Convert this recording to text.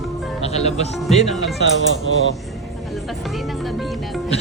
Nakalabas din ang asawa ko. Nakalabas din ang nabinat.